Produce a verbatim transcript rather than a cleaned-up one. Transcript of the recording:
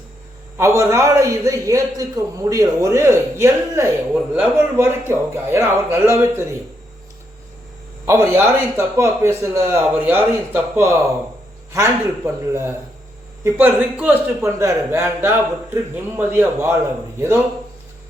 அவரால் இதை ஏற்றுக்க முடியல. ஒரு எல்லை, ஒரு லெவல் வரைக்கும் ஓகே. ஏன்னா அவருக்கு நல்லாவே தெரியும், அவர் யாரையும் தப்பாக பேசலை, அவர் யாரையும் தப்பாக ஹேண்டில் பண்ணல. இப்போ ரிக்வஸ்ட் பண்ணுறாரு, வேண்டாம் விட்டு நிம்மதியாக வாழ. அவர் ஏதோ.